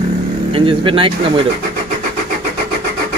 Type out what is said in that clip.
Engine speed naik nggak mau hidup.